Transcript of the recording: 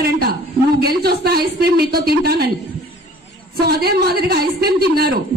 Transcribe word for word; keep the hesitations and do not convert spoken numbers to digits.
నువ్వు గెలిచొస్తా ice cream మీతో తింటానని. So అదే మాదిరిగా ఐస్ క్రీమ్ తిన్నారు.